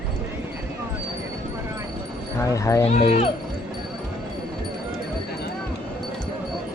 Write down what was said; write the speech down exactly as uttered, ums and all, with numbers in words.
Hi hi అండి.